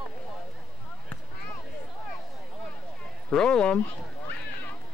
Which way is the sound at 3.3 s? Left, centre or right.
Left.